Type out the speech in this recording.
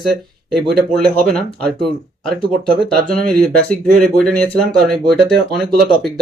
এই বইটা পড়লে হবে না, আরেকটু আরেকটু পড়তে হবে। তার জন্য আমি বেসিক ভিউয়ের এই বইটা নিয়েছিলাম, কারণ এই বইটাতে অনেকগুলো টপিক।